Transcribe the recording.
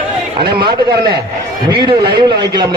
அண்ணே மாட்டுக்காரனே வீடு லைவ்ல வாங்கிக்கலாம்.